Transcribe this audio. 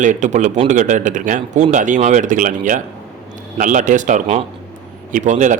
8 பல்லு பூண்டு கிட்ட எடுத்துருக்கேன். பூண்டு அதிகமாகவே எடுத்துக்கலாம் நீங்கள், நல்லா டேஸ்ட்டாக இருக்கும். இப்போ வந்து இதை